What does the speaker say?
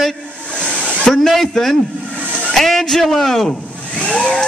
It for Nathan Angelo.